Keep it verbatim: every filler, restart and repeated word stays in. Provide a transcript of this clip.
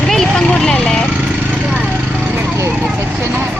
വലിപ്പം കൂടുതലല്ലേ? സെക്ഷന്.